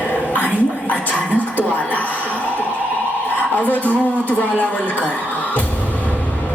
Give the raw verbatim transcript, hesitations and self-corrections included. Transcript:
आणि अचानक तो आला, अवधूत वालावलकर.